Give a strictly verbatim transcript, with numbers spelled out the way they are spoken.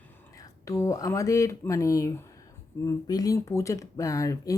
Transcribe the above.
তো আমাদের মানে পেলিং পৌঁছাতে আর।